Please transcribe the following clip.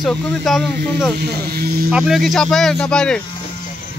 খুবই দারুণ, সুন্দর সুন্দর। আপনি কি চাপায়ের না বাইরে?